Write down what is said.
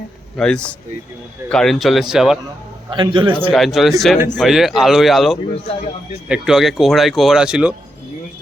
Guys, current চলে এসছে আবার, কারেন্ট চলে এসছে। ওই যে আলোয় আলো, একটু আগে কোহরাই কোহরা ছিল।